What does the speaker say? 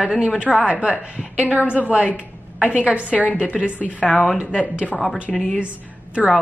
I didn't even try. But in terms of like, I think I've serendipitously found that different opportunities throughout